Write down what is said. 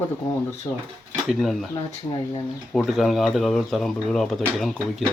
கோவம் வந்துருச்சோ? பின்ன என்ன? மேட்சிங்காக இல்லைன்னு. வீட்டுக்காரங்க ஆட்டுக்காரர் தரம் பேர் ஆபத்து வைக்கிறான்னு குவிக்கிறார்.